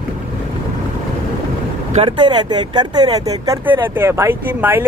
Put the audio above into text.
करते रहते हैं, करते रहते हैं, करते रहते हैं भाई की माइलेज।